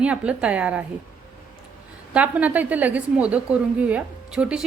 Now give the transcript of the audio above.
आपलं तयार आहे. तर आपण आता इथे लगेच मोदक करून घेऊया. छोटीशी.